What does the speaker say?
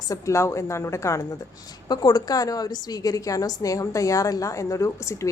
Accept love എന്നാണ് ഇവിടെ കാണുന്നത്. ഇപ്പോൾ കൊടുക്കാനോ അവർ സ്വീകരിക്കാനോ സ്നേഹം തയ്യാറല്ല എന്നൊരു സിറ്റുവേഷൻ.